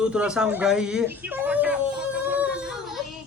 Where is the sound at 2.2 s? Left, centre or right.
Centre.